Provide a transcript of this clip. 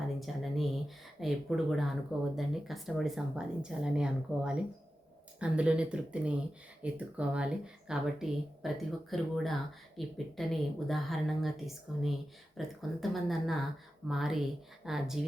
సంపాదించాలని ఎప్పుడు కూడా అనుకోవద్దండి. కష్టపడి సంపాదించాలని అనుకోవాలి. అందులోనే తృప్తిని ఎత్తుక్కోవాలి. కాబట్టి ప్రతి ఒక్కరు కూడా ఈ పిట్టని ఉదాహరణంగా తీసుకొని ప్రతి కొంతమంది అన్నా మారి.